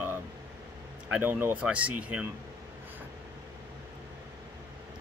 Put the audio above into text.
I don't know if I see him.